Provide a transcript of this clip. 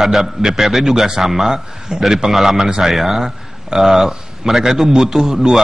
Terhadap DPRD juga sama. Dari pengalaman saya, mereka itu butuh dua.